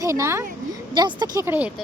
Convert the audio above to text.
आहे ना, जास्त खेकडे आहेत.